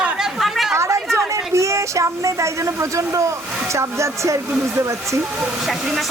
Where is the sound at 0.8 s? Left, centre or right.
Right.